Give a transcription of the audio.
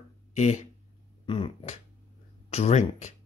I, nk. Drink.